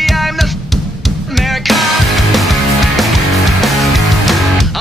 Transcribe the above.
I'm the America.